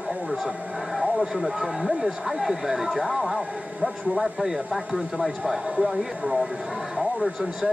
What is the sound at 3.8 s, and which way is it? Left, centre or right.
Speech, right.